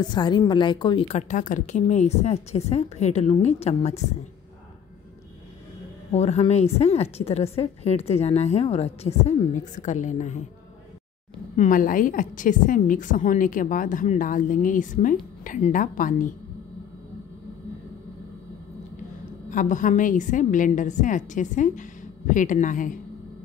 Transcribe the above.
सारी मलाई को इकट्ठा करके मैं इसे अच्छे से फेंट लूँगी चम्मच से, और हमें इसे अच्छी तरह से फेंटते जाना है और अच्छे से मिक्स कर लेना है। मलाई अच्छे से मिक्स होने के बाद हम डाल देंगे इसमें ठंडा पानी। अब हमें इसे ब्लेंडर से अच्छे से फेंटना है।